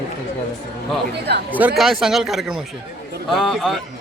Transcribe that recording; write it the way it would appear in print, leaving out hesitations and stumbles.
Sir, काय सांगाल कार्यक्रमाविषयी?